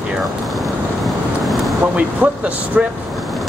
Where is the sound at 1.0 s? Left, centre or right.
Centre.